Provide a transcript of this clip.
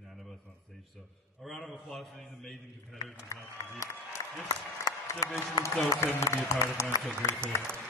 Nine of us on stage. So a round of applause for these amazing competitors in Classic Physique. This division is so exciting to be a part of, and I'm so grateful.